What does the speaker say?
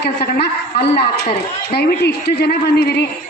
ಕೆಲಸಗಳನ್ನ ಅಲ್ಲ ಹಾಕ್ತಾರೆ. ದಯವಿಟ್ಟು ಇಷ್ಟು ಜನ ಬಂದಿದ್ದೀರಿ.